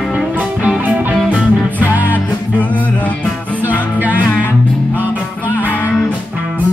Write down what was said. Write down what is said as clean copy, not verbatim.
Tried to put up some kind of a fight.